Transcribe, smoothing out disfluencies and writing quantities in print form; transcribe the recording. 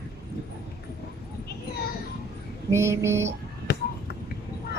มี